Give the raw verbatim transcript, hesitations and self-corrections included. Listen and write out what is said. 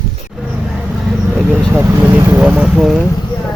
এখানে সাত minute warm up হবে।